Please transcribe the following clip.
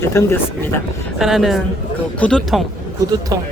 등겼습니다. 하나는 그 구두통.